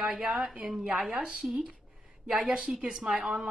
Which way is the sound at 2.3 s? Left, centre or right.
Centre.